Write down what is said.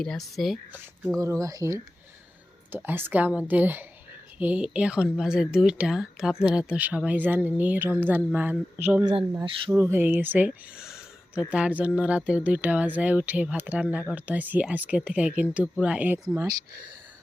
আছে গরু গাখির। তো আজকে আমাদের এই এখন বাজে 2টা। তো আপনারা তো সবাই জানেনই রমজান মাস শুরু হয়ে গেছে। তো তার জন্য রাতের 2টা বাজায় উঠে ভাত রান্না করতেছি। আজকে থেকে কিন্তু পুরা এক মাস।